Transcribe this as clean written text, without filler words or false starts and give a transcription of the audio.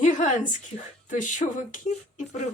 Гігантських дощовиків і.